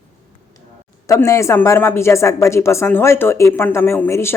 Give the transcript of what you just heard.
તમને સંભારમાં બીજા શાકભાજી પસંદ હોય તો એ પણ તમે ઉમેરી શકો.